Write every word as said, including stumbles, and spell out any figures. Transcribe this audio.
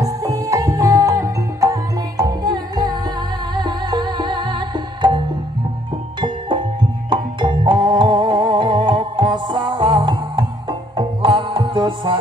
Apa salah lan dosa?